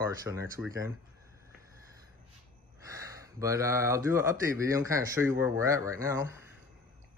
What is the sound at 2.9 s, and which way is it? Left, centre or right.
Speech, centre.